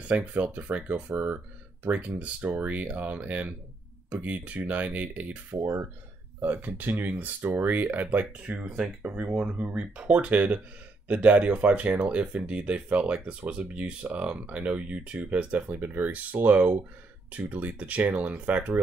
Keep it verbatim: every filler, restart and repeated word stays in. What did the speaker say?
Thank Philip DeFranco for breaking the story, um, and Boogie two nine eight eight for uh, continuing the story. I'd like to thank everyone who reported the Daddy oh five channel if indeed they felt like this was abuse. Um, I know YouTube has definitely been very slow to delete the channel. In fact,